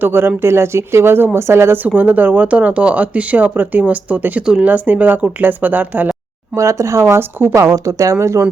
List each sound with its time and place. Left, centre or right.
0.0 s speech: right
2.0 s speech: right
6.6 s speech: right
7.5 s speech: right